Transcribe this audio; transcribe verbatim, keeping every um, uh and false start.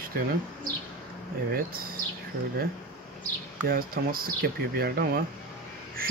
Evet, şöyle biraz temaslık yapıyor bir yerde ama.